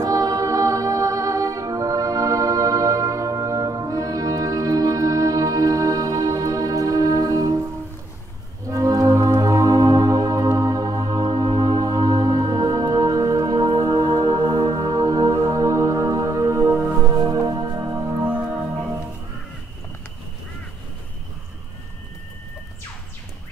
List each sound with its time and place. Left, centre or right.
0.0 s music: right
8.6 s music: right
17.1 s music: right
18.3 s music: centre